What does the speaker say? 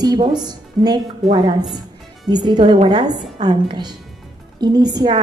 NEC Huaraz, distrito de Huaraz, Ancash. Inicia.